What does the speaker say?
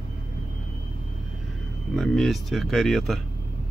На месте карета.